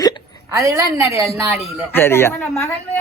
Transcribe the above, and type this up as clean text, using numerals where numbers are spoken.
அது இளநரையல் நாடியில. சரியா. மகன்.